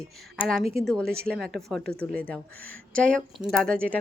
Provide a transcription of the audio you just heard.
আর আমি কিন্তু বলেছিলাম একটা ফটো তুলে দাও। যাই হোক, দাদা যেটা।